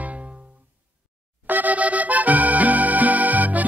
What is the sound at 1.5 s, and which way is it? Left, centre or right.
Music, right.